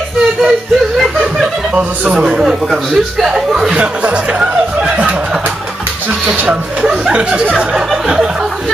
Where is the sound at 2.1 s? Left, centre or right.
Centre.